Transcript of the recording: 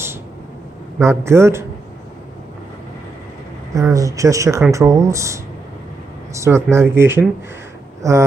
Not good. There's gesture controls instead of navigation.